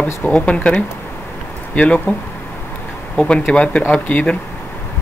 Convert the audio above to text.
इसको ओपन करें येलो को। ओपन के बाद फिर आपकी इधर।